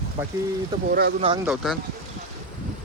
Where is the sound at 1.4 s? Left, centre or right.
Centre.